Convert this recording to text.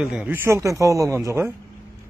Келдиңер, үч жолу тең кабыл алган жок, э?